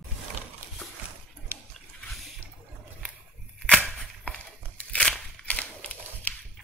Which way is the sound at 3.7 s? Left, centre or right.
Centre.